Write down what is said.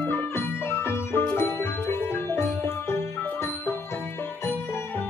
(no speech)